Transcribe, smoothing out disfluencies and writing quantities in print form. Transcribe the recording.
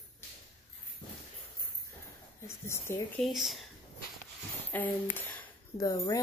That's the staircase and the ramp.